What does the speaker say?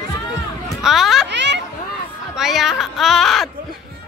Ot. Payah ot.